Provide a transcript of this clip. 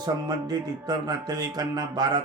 संबंधित इतर नातेवाईकांना 12.